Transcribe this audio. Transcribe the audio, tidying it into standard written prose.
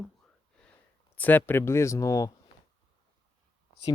Це приблизно.